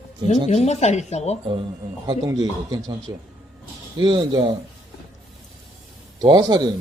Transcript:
괜찮지? 역마살 있다고? 활동적이고 괜찮죠. 이건 이제 도화살이.